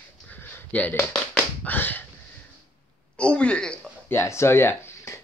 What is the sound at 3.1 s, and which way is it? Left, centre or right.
Speech, centre.